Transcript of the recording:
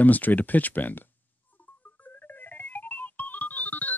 Demonstrate a pitch bend.